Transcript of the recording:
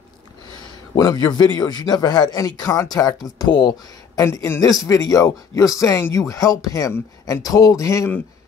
One of your videos, you never had any contact with Paul. And in this video, you're saying you help him and told him.